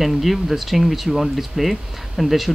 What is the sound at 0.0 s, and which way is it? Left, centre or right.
Speech, centre.